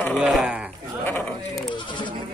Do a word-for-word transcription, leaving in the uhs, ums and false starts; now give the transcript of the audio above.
Dua.